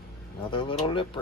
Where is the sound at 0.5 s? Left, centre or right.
Centre.